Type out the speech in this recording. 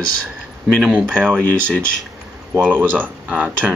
Minimal power usage while it was turned.